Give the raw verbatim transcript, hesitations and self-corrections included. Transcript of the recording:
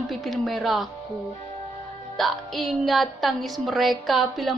Bibir merahku. Tak ingat tangis mereka bila.